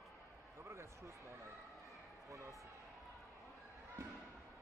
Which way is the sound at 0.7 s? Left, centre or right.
Right.